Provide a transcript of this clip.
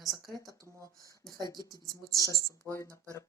Закрита, тому нехай діти візьмуть щось з собою на перекус.